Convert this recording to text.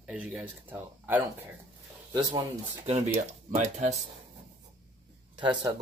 As you guys can tell, I don't care. This one's gonna be my test headlight.